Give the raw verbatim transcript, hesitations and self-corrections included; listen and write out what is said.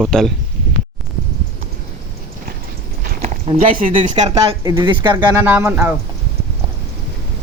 Total. And guys, ididiskarta, ididiskarga na naman. Oh.